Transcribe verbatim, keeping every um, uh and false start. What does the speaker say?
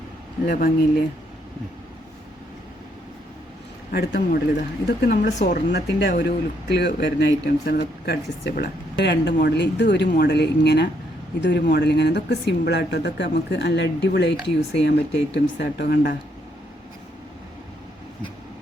നല്ല ഭംഗിയില്ലേ? അടുത്ത മോഡൽ ഇതാ. ഇതൊക്കെ നമ്മൾ സ്വർണ്ണത്തിന്റെ ഒരു ലുക്കിൽ വരുന്ന ഐറ്റംസ് ആണ്. ഇതൊക്കെ അഡ്ജസ്റ്റബിളാണ്. രണ്ട് മോഡൽ, ഇത് ഒരു മോഡൽ ഇങ്ങനെ, ഇതൊരു മോഡൽ ഇങ്ങനെ. ഇതൊക്കെ സിമ്പിളാട്ടോ. ഇതൊക്കെ നമുക്ക് നല്ല അടിപൊളിയായിട്ട് യൂസ് ചെയ്യാൻ പറ്റിയ ഐറ്റംസ് ആട്ടോ. കണ്ട.